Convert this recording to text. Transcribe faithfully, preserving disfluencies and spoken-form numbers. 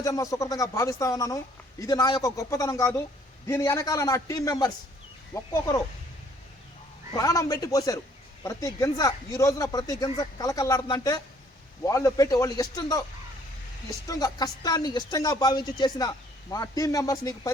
జన్మ సుకృతంగా భావిస్తా ఉన్నాను. ఇది నా యొక్క గొప్పతనం కాదు. దీని వెనకాల నా టీం మెంబర్స్ ఒక్కొక్కరు ప్రాణం పెట్టి పోశారు. ప్రతి గింజ ఈ రోజున ప్రతి గింజ కలకల్లాడుతుందంటే వాళ్ళు పెట్టి వాళ్ళు ఇష్టంతో ఇష్టంగా కష్టాన్ని ఇష్టంగా భావించి చేసిన మా టీం మెంబర్స్ నీకు.